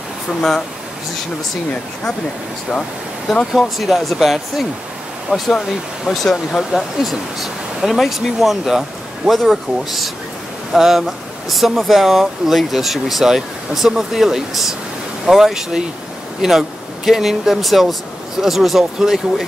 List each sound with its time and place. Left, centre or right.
0.4 s speech: centre
3.5 s speech: centre
5.3 s speech: right
6.1 s speech: centre